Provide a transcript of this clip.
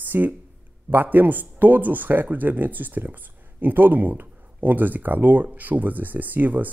Se batemos todos os recordes de eventos extremos em todo o mundo, ondas de calor, chuvas excessivas.